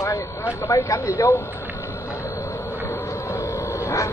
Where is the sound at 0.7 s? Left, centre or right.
Left.